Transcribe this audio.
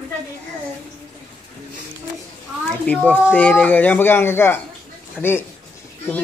Happy birthday dia. Jangan pegang kakak. Adik.